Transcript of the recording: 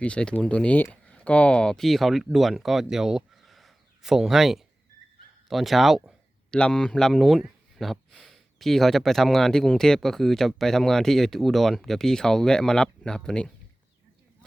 พี่ชัยทูลตัวนี้ก็พี่เขาด่วนก็เดี๋ยว ส่งให้ ตอนเช้า ลำนู้นนะครับ พี่เขาจะไปทำงานที่กรุงเทพก็คือจะไปทำงานที่อุดรเดี๋ยวพี่เขาแวะมารับนะครับตัวนี้